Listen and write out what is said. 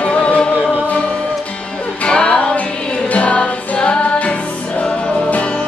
How he loves us so.